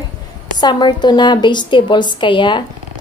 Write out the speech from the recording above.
Summer to na vegetables kaya.